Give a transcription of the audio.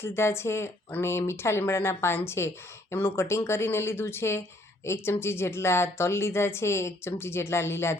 લીધા છે અને મીઠા લીમડાના પાન છે એમનું કટિંગ કરીને લીધું છે. 1 ચમચી જેટલા તલ લીધા છે, 1 ચમચી જેટલા લીલા.